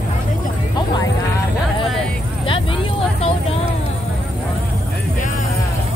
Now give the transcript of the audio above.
Oh my god, whatever. That video was so dumb.